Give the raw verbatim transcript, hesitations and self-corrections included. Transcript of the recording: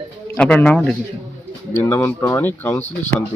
আপনার নাম দেখেছি। বৃন্দাবন প্রামাণিক, কাউন্সিলর, শান্তি।